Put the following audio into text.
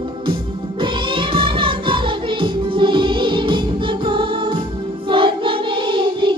ప్రేమను తలపించు ఈ విందుకు స్వర్గమే.